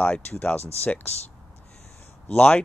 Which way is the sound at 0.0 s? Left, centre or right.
Left.